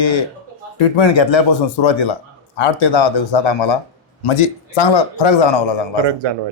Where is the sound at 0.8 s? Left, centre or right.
Left.